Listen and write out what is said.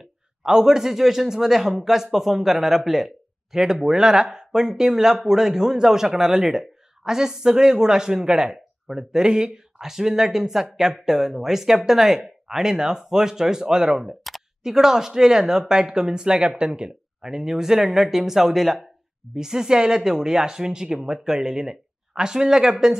अवघड सिच्युएशन्समध्ये हमखास परफॉर्म करणारा प्लेअर, थेट बोलणारा पण टीमला पुढे घेऊन जाऊ शकणारा लीडर, असे सगळे गुण अश्विनकडे आहेत. पण तरीही अश्विनला टीमचा captain, vice captain आहे आणि ना first choice all-rounder. तिकडं ऑस्ट्रेलियानं पॅट कमिन्सला कॅप्टन केलं आणि न्यूझीलंडनं टीम साउदीला. बीसीसीआयला तेवढी अश्विनची किंमत कळलेली नाही. अश्विनला कॅप्टन्सी.